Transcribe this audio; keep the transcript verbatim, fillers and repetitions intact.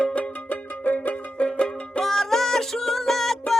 পড়াশোনা।